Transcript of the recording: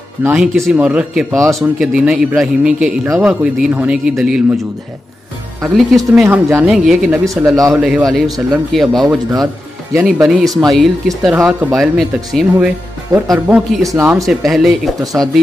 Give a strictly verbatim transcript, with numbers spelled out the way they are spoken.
ना ही किसी मुअर्रिख के पास उनके दीन इब्राहिमी के अलावा कोई दीन होने की दलील मौजूद है। अगली किस्त में हम जानेंगे कि नबी सल्लल्लाहु अलैहि वसल्लम के आबाओ अजदाद यानी बनी इस्माइल किस तरह कबाइल में तकसीम हुए और अरबों की इस्लाम से पहले इक़्तिसादी।